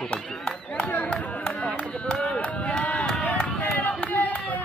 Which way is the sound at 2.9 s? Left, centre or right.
Centre.